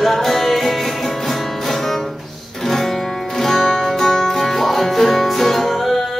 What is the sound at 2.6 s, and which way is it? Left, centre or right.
Music, centre.